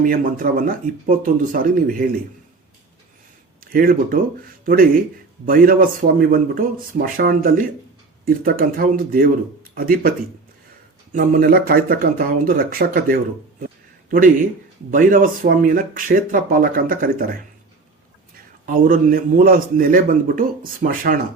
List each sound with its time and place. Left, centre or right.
0.0 s speech: right
3.6 s speech: right
11.1 s speech: right
14.8 s speech: right
18.6 s speech: right